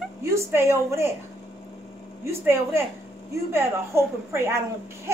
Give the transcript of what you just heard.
You stay over there. You stay over there. You better hope and pray I don't